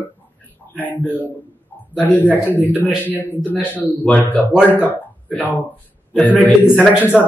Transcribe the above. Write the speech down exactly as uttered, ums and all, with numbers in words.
And uh, that is actually the international international World Cup. World Cup. Now, definitely the selections are.